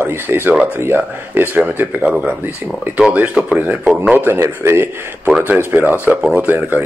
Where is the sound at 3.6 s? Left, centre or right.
Right.